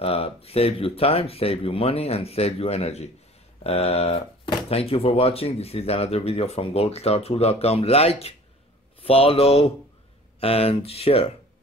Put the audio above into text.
Save you time, save you money, and save you energy. Thank you for watching. This is another video from goldstartool.com. Like, follow, and share.